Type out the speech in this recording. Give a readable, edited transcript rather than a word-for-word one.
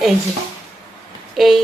এই যে এই।